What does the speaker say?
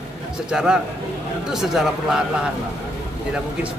Tentu secara perlahan-lahan lah. Tidak mungkin.